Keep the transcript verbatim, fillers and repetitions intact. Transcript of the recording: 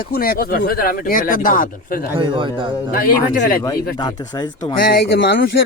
দেখুন এক একটা দাঁত। না, এই পাশে ফেলাই দিই, এই পাশে। দাঁতের সাইজ তো। হ্যাঁ, এই যে মানুষের।